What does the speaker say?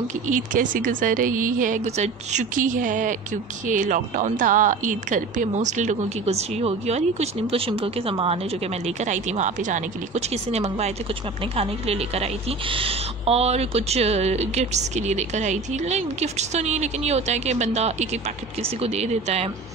की ईद कैसी गुजर रही है, गुजर चुकी है, क्योंकि लॉकडाउन था, ईद घर पे मोस्टली लोगों की गुजरी होगी। और ये कुछ निमको शिमको के सामान है जो कि मैं लेकर आई थी वहाँ पे जाने के लिए। कुछ किसी ने मंगवाए थे, कुछ मैं अपने खाने के लिए लेकर आई थी और कुछ गिफ्ट्स के लिए लेकर आई थी। लेकिन गिफ्ट्स तो नहीं, लेकिन ये होता है कि बंदा एक एक पैकेट किसी को दे देता है।